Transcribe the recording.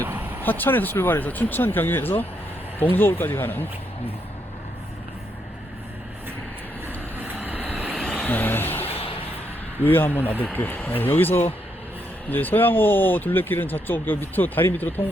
화천에서 출발해서 춘천 경유해서 동서울까지 가는 의암호 나들길. 여기서 이제 소양호 둘레길은 저쪽 밑으로 다리 밑으로.